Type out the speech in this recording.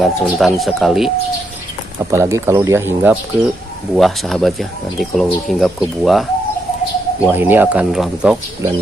Rentan sekali, apalagi kalau dia hinggap ke buah sahabat ya. Nanti kalau hinggap ke buah, buah ini akan rontok dan